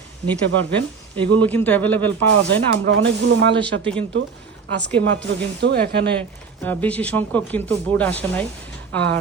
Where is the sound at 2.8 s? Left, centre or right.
Right.